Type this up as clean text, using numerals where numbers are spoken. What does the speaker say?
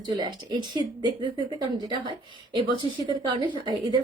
চলে আসছে এই শীত দেখতে দেখতে, কারণ যেটা হয় এই বছর শীতের কারণে ঈদের।